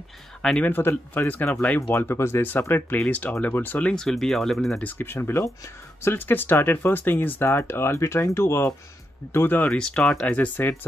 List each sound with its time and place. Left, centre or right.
0.4 s speech: centre
0.7 s speech: left
3.9 s speech: centre
4.8 s speech: left
9.7 s speech: centre